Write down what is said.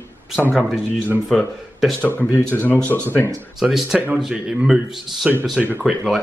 Some companies use them for desktop computers and all sorts of things. So this technology, it moves super, super quick.